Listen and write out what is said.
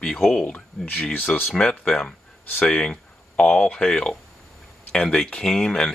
Behold, Jesus met them, saying, All hail. And they came and